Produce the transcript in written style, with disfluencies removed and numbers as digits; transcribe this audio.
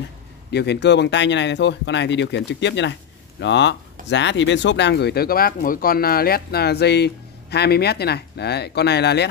Điều khiển cơ bằng tay như này thôi. Con này thì điều khiển trực tiếp như này. Đó, giá thì bên shop đang gửi tới các bác mỗi con led dây 20m như này. Đấy, con này là led.